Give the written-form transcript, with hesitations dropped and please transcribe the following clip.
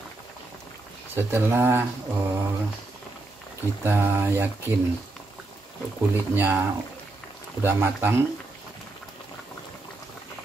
Setelah kita yakin kulitnya udah matang.